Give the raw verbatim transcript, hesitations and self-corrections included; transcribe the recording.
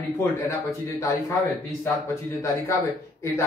Default એના પછી જે તારીખ આવે, ત્રીસ સાત પછી જે તારીખ આવે એ.